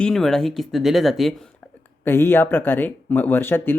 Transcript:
3 वेळा ही किस्त दिली जाते. काही या प्रकारे वर्षातील.